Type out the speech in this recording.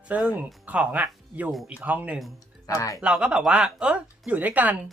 ซึ่งของอ่ะอยู่อีกห้องหนึ่ง ใช่ เราก็แบบว่า เอออยู่ด้วยกัน